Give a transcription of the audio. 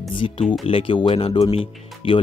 Ditou lè ke w wè nan dòmi yon.